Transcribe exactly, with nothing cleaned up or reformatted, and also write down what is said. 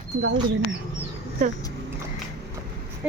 গাল দেবে না। চল।